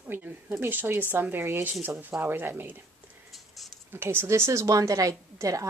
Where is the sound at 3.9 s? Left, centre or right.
Right.